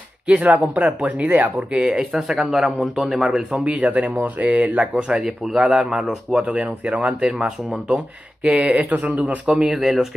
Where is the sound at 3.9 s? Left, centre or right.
Right.